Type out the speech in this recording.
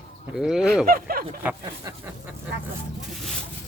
เออว่ะ ครับ